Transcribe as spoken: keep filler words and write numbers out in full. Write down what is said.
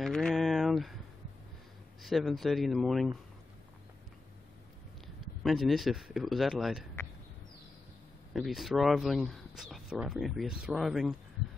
Around seven thirty in the morning. Imagine this if, if it was Adelaide. It'd be thriving, thriving, it'd be a thriving.